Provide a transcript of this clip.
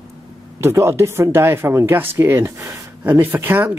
They've got a different diaphragm and gasket in, and if I can't